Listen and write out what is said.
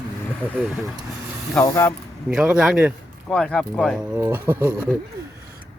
เขาครับ มีเขากับยังดิ ก้อยครับก้อย โอ้